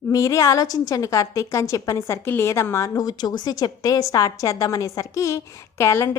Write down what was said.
మీరే ఆలోచించండి కార్తీక్ అని చెప్పనేసరికి, లేదమ్మా నువ్వు చూసి చెప్తే స్టార్ట్ చేద్దామనేసరికి క్యాలెండర్.